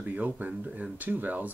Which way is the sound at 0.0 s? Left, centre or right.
Right.